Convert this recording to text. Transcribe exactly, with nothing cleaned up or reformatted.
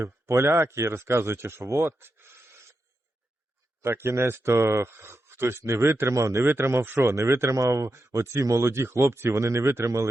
Поляки, розказуючи, що от, та кінець то хтось не витримав, не витримав що? Не витримав оці молоді хлопці, вони не витримали.